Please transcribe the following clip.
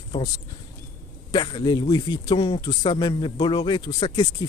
Pense les Louis Vuitton, tout ça, même les Bolloré, tout ça, qu'est-ce qu'ils